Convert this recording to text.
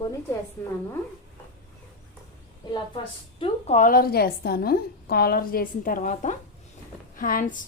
చేస్తున్నాను. ఇలా first caller చేస్తాను. కాలర్ చేసిన తర్వాత హ్యాండ్స్.